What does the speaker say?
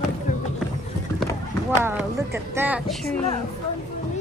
Wow, look at that tree.